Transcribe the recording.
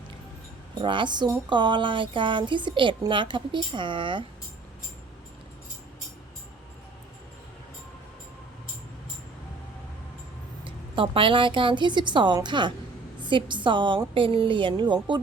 พระซุ้มกอรายการที่ 11 นะคะพี่ๆขา ต่อไปรายการที่ 12 ค่ะ 12 เป็นเหรียญหลวงปู่